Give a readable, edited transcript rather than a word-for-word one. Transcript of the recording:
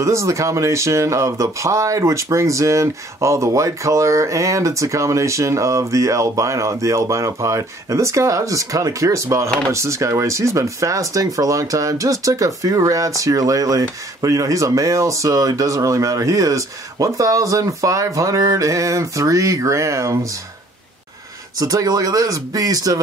So this is the combination of the pied, which brings in all the white color, and it's a combination of the albino pied. And this guy, I was just kind of curious about how much this guy weighs. He's been fasting for a long time, just took a few rats here lately, but you know, he's a male, so it doesn't really matter. He is 1,503 grams. So take a look at this beast of